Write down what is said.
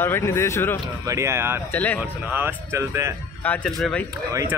और भाई निदेश ब्रो बढ़िया यार, चले और सुना? बस चलते हैं। कहाँ चल रहे भाई? वहीं।